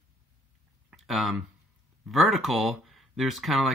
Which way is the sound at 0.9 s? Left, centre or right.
Centre.